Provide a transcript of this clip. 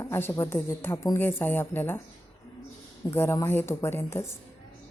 अशा पद्धतीने थापून घ्यायचं आहे आपल्याला, गरम आहे तोपर्यंतच.